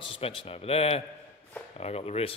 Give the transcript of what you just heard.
Suspension over there, and I got the rear.